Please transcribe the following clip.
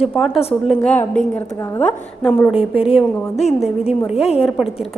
பாட்டை சொல்லுங்கள் அப்படிங்கிறதுக்காக தான் நம்மளுடைய பெரியவங்க வந்து இந்த விதிமுறையை ஏற்படுத்தியிருக்காங்க.